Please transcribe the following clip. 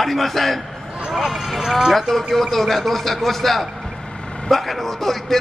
ありません。野党共闘がどうしたこうしたバカなことを言って。